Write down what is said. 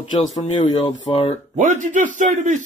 Chills from you, you old fart. What did you just say to me,